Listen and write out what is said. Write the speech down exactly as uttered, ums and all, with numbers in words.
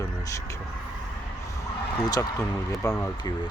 시켜 오작동을 예방하기 위해.